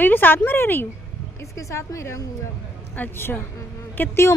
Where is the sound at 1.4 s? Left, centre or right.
Left.